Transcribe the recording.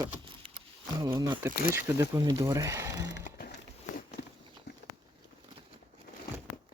Головна тепличка, де помідори.